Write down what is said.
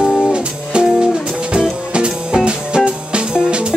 (no speech)